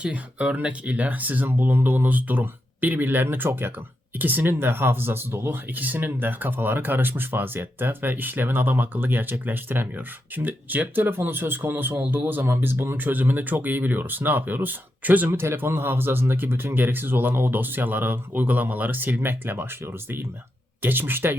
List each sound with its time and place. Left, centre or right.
0.0 s speech: centre; by 5.5 s right
5.7 s speech: right